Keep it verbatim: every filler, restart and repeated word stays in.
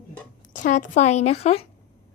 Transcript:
ชาร์จไฟนะคะ